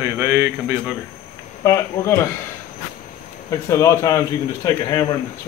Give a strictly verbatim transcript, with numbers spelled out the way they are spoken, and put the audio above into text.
They can be a booger. All right, we're gonna, like I said, a lot of times you can just take a hammer and